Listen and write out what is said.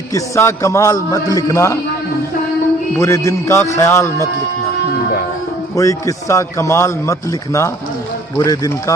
किस्सा कमाल मत लिखना, बुरे दिन का ख्याल मत लिखना। कोई किस्सा कमाल मत लिखना, बुरे दिन का।